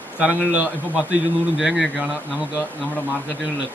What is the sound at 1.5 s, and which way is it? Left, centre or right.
Speech, centre.